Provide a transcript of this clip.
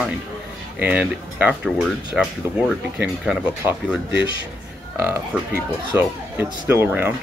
And afterwards, after the war, it became kind of a popular dish for people. So it's still around.